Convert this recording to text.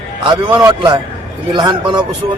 अभिमान वाटला की मी लहानपणापासून.